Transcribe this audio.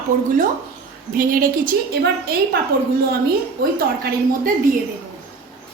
পাঁপড়গুলো ভেঙে রেখেছি। এবার এই পাঁপড়গুলো আমি ওই তরকারির মধ্যে দিয়ে দেব।